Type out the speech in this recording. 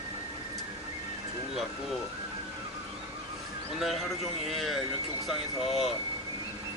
좋은 것 같고, 오늘 하루 종일 이렇게 옥상에서.